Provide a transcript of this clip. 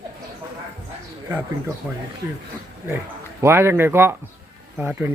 ถ้าเป็นก็ค่อยเลย ว่าจังไดก็ ปลาตัว